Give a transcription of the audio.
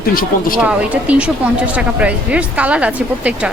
350 টাকা। ওয়াও, এটা 350 টাকা price viewers. Colour আছে প্রত্যেকটা।